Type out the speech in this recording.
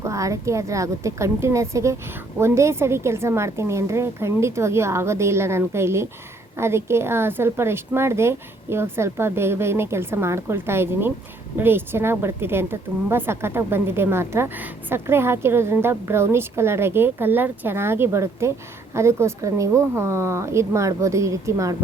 ಆ ರೀತಿ ಆದರೆ ಆಗುತ್ತೆ. ಕಂಟಿನ್ಯೂಸಾಗಿ ಒಂದೇ ಸರಿ ಕೆಲಸ ಮಾಡ್ತೀನಿ ಅಂದರೆ ಖಂಡಿತವಾಗಿಯೂ ಆಗೋದೇ ಇಲ್ಲ ನನ್ನ ಕೈಲಿ. ಅದಕ್ಕೆ ಸ್ವಲ್ಪ ರೆಸ್ಟ್ ಮಾಡಿದೆ. ಇವಾಗ ಸ್ವಲ್ಪ ಬೇಗ ಬೇಗನೆ ಕೆಲಸ ಮಾಡ್ಕೊಳ್ತಾ ಇದ್ದೀನಿ. ನೋಡಿ ಎಷ್ಟು ಚೆನ್ನಾಗಿ ಬರ್ತಿದೆ ಅಂತ, ತುಂಬ ಸಖತ್ತಾಗಿ ಬಂದಿದೆ ಮಾತ್ರ. ಸಕ್ಕರೆ ಹಾಕಿರೋದ್ರಿಂದ ಬ್ರೌನಿಷ್ ಕಲರಾಗಿ ಕಲರ್ ಚೆನ್ನಾಗಿ ಬರುತ್ತೆ. ಅದಕ್ಕೋಸ್ಕರ ನೀವು ಇದು ಮಾಡ್ಬೋದು, ಈ ರೀತಿ ಮಾಡ್ಬೋದು.